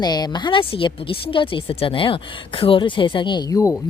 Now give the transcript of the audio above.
막 하나씩 예쁘게 심겨져 있었잖아요. 그거를 세상에 요.